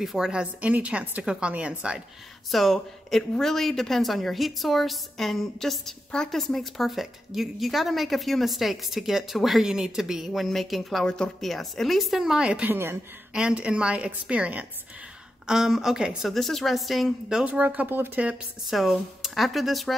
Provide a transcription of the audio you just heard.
Before it has any chance to cook on the inside. So it really depends on your heat source, and just practice makes perfect. You got to make a few mistakes to get to where you need to be when making flour tortillas, at least in my opinion and in my experience. Okay, so this is resting. Those were a couple of tips. So after this